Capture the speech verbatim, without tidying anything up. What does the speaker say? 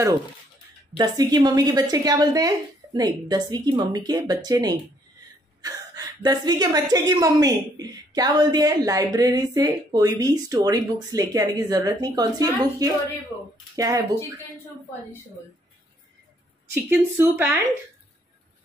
करो। दसवीं की मम्मी के बच्चे क्या बोलते हैं? नहीं, दसवीं की मम्मी के बच्चे नहीं, दसवीं के बच्चे की मम्मी क्या बोलती है? लाइब्रेरी से कोई भी स्टोरी बुक्स लेके आने की जरूरत नहीं। कौन सी बुक ये? क्या है book? Chicken soup for the soul. Chicken soup and.